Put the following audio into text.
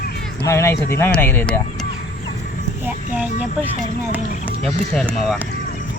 என்ன விநாயகர் சதுர்த்தி? என்ன விநாயகர் இது? எப்படி சாருமே அதே மாதிரி. எப்படி சாருமாவா?